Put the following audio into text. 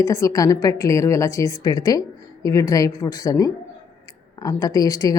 అయితే అసలు కనిపెట్టలేరు ఇలా చేసి పెడితే ఇవి డ్రై ఫ్రూట్స్ అని. అంత టేస్టీగా.